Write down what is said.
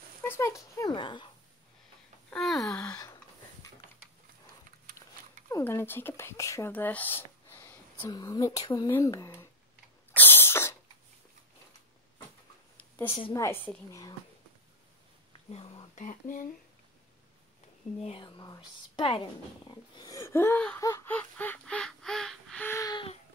Where's my camera? Ah. I'm gonna take a picture of this. It's a moment to remember. This is my city now. No more Batman. No more Spider-Man.